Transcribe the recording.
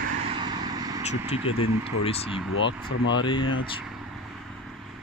छुट्टी के दिन थोड़ी सी वॉक फरमा रहे हैं आज।